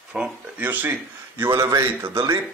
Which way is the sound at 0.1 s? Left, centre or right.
Centre.